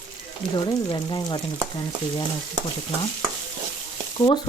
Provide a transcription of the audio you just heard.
இதோட வெங்காயம் வதங்கிறதுக்கான தேவையான உப்பு போட்டுக்கலாம். கோஸ்.